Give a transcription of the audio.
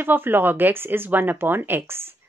Of log x is 1 upon x.